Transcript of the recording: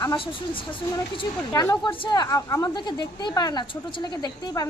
আমার শ্বশুর শাশুড়ি নামে কিছুই করি কেন করছে? আমাদেরকে দেখতেই পারে না, ছোট ছেলেকে দেখতেই পারে না।